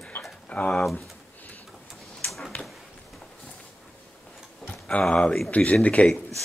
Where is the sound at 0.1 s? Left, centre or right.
Left.